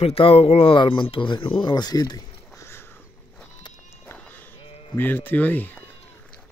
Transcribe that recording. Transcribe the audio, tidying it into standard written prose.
Despertado con la alarma entonces, ¿no? A las 7. Bien el tío ahí.